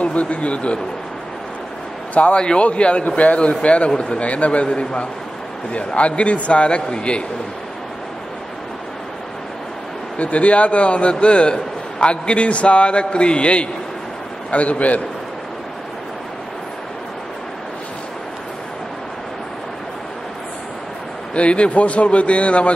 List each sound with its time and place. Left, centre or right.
0.0 s speech: left
2.1 s a man's voice: left
10.1 s a man's voice: left
21.4 s a man's voice: left